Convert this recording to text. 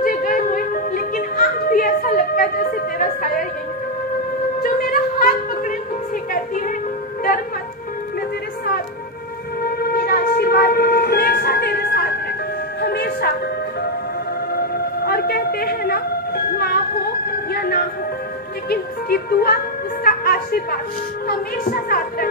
मुझे गए हुए, लेकिन आज भी ऐसा लगता है जैसे तेरा साया यहीं है, जो मेरा हाथ पकड़े मुझसे कहती है, डर मत, मैं तेरे साथ हूँ। मेरा आशीर्वाद हमेशा तेरे साथ है, हमेशा। और कहते हैं ना, माँ हो या ना हो, लेकिन उसकी दुआ, उसका आशीर्वाद हमेशा साथ रहता।